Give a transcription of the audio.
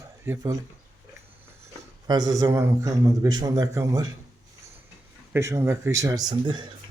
Yapalım. Fazla zamanım kalmadı. 5-10 dakikam var. 5-10 dakika içerisinde.